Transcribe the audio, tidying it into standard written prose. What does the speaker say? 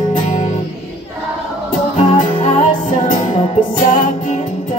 Aasang mapasakin ka.